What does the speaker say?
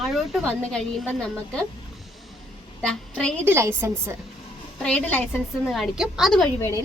താഴോട്ട് വന്നു കഴിയുമ്പം നമുക്ക് ട്രേഡ് ലൈസൻസ് എന്ന് കാണിക്കും. അതുവഴി വേണേൽ.